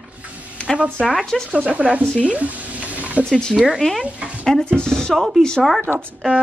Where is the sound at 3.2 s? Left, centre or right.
Centre.